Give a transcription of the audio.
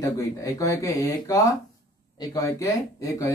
ଏଇଟାକୁ ଏଇଟା 1 1 1, 1 1 1।